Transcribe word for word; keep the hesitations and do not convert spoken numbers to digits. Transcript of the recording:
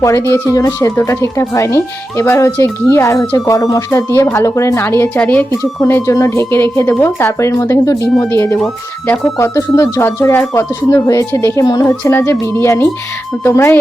পরে দিয়েছি জন্য সেদ্ধটা ঠিকঠাক হয়নি। এবার হচ্ছে ঘি আর হচ্ছে গরম মশলা দিয়ে ভালো করে নাড়িয়ে চাড়িয়ে কিছুক্ষণের জন্য ঢেকে রেখে দেবো। তারপর এর মধ্যে কিন্তু ডিমও দিয়ে দেবো। দেখো কত সুন্দর ঝরঝরে আর কত সুন্দর হয়েছে, দেখে মনে হচ্ছে না যে বিরিয়ানি। তোমরা।